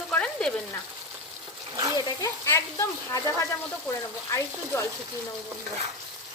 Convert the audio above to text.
করেন দেবেন না। দিয়ে এটাকে একদম ভাজা ভাজা মতো করে নেবো, আর একটু জল শুকিয়ে নেবো বন্ধুরা।